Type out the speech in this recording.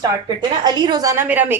Start करते हैं ना। अली रोज़ाना मेरा।